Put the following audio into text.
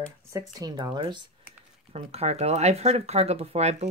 $16 from Cargo. I've heard of Cargo before. I